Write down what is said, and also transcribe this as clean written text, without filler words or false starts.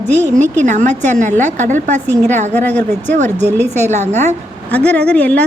இன்றைக்கி நம்ம சேனலில் கடல் பாசிங்கிற அகர் அகர் வச்சு ஒரு ஜெல்லி செய்யலாங்க. அகர் அகர் எல்லா